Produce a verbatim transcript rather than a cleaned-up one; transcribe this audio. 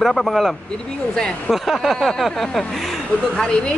Berapa Bang Alam? Jadi bingung saya. Untuk hari ini.